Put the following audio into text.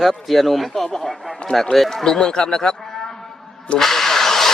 ครับเสียหนุ่ม หนักเลยหนุ่มเมืองคำนะครับ หนุ่มเมืองคำ